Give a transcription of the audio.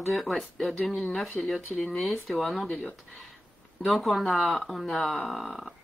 Ouais, 2009, Elliot il est né, c'était au un an d'Elliot. Donc on a.